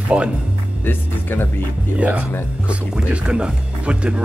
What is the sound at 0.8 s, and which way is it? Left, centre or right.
Speech, left.